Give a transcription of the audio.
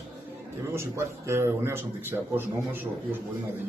Και βεβαίως υπάρχει και ο νέος αναπτυξιακός νόμος, ο οποίος μπορεί να